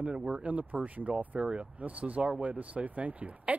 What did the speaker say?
We're in the Persian Gulf area. This is our way to say thank you.